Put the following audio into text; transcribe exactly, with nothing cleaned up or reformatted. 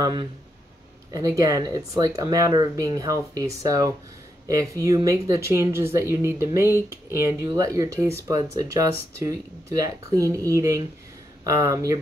Um, and again, it's like a matter of being healthy. So if you make the changes that you need to make and you let your taste buds adjust to, to that clean eating, um, your